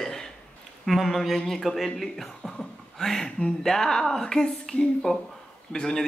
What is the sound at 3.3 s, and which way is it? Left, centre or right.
Speech, centre.